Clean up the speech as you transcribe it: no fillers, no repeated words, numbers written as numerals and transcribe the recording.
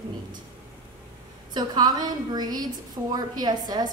Meat. So common breeds for PSS.